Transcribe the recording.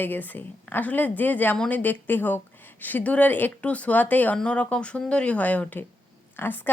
গেছে। আসলে যে যেমনই দেখতে হোক, সিঁদুরের একটু ছোঁয়াতেই অন্যরকম সুন্দরী হয়ে ওঠে। আজকাল।